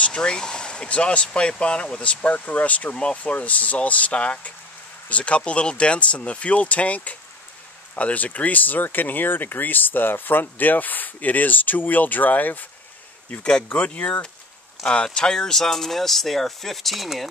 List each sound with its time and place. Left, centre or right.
0.0 s speech: left
13.4 s speech: left
13.7 s speech: left
14.8 s speech: centre
15.1 s speech: centre